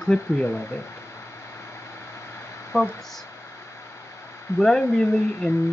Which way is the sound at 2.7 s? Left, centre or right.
Left.